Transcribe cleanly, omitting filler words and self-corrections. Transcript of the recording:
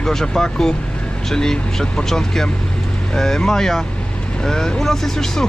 Rzepaku, czyli przed początkiem maja. U nas jest już sucho.